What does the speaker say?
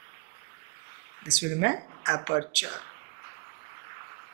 This will be my aperture.